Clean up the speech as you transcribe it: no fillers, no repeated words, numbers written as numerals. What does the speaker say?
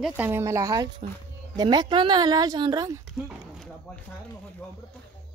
Yo también me las alzo. De mezcla no se las alzan, rana. La voy a alzar, no soy hombre, pues.